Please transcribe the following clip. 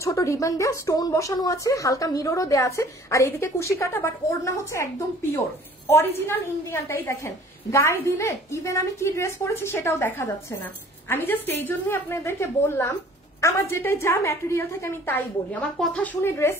ছোট রিবন দেওয়া, স্টোন বসানো আছে, হালকা মিররও দেওয়া আছে, আর এইদিকে কুশি কাটা, বাট ওড়না হচ্ছে একদম পিওর অরিজিনাল ইন্ডিয়ানটাই। দেখেন গায়ে দিলে ইভেন আমি কি ড্রেস পরেছি সেটাও দেখা যাচ্ছে না। আমি জাস্ট এই জন্যই আপনাদেরকে বললাম, আমার যেটা যা ম্যাটেরিয়াল থাকে আমি তাই বলি, আমার কথা শুনে ড্রেস।